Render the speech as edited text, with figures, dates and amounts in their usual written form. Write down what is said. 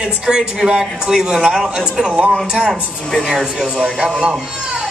It's great to be back in Cleveland. It's been a long time since we've been here, it feels like. I don't know.